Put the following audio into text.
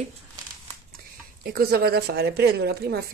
E cosa vado a fare? Prendo la prima.